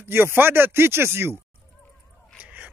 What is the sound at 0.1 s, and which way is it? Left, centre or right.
A man's voice, right.